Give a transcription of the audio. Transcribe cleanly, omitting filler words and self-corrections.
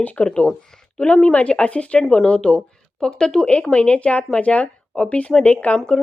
करतो, तुला मी माझे असिस्टंट बनवतो, फक्त तू एक महिन्याच्या आत माझ्या ऑफिसमध्ये काम करून.